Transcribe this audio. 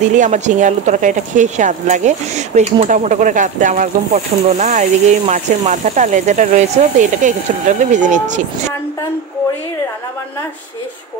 দিলেই আমার ঝিঙে আলুর তরকারিটা খেয়ে স্বাদ লাগে। বেশ মোটা মোটা করে কাটতে আমার একদম পছন্দ না। আর এদিকে এই মাছের মাথাটা লেজাটা রয়েছে, তো এটাকে ছোটো ছোটো ভেজে নিচ্ছি। স্নান টান করে রান্নাবান্না শেষ।